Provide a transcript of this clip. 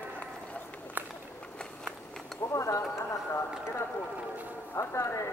小原七香池田高校アウターレーン。